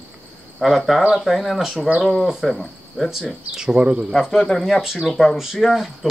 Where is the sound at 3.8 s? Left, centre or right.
Right.